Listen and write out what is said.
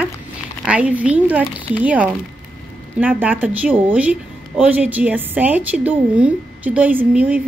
Aí, vindo aqui, ó, na data de hoje, hoje é dia 7/1/2022.